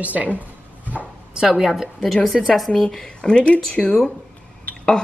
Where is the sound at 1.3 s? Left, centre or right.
Right.